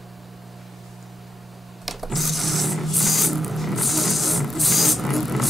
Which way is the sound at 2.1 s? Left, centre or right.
Centre.